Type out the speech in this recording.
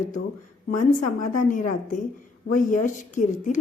मन समाधानी राहते व यश कीर्ती.